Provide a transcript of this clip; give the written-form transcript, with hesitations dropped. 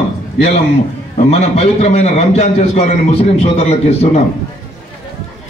ఇలా మన పవిత్రమైన రంజాన్ చేసుకోవాలని ముస్లిం సోదరులకు ఇస్తున్నాం.